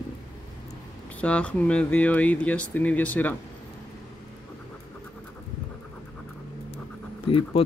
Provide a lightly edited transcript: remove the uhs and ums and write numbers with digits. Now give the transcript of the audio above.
Ψάχνουμε δύο ίδια στην ίδια σειρά. Τίποτα.